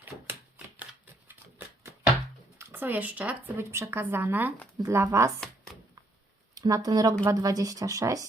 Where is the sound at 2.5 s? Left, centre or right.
Right.